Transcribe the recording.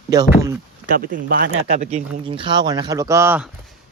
เดี๋ยวผมกลับไปถึงบ้านเนี่ยกลับไปกินข้าวก่อนนะครับ แล้วก็